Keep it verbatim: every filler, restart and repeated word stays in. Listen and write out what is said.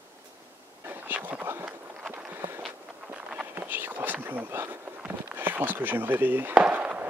J'y crois pas. J'y crois simplement pas. Je pense que je vais me réveiller.